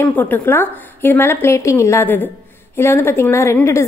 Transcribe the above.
போட்டுக்கலாம். இது மேலே பிளேட்டிங் இல்லாதது. இதில் வந்து பார்த்திங்கன்னா ரெண்டு.